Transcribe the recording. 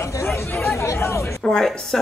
Right, so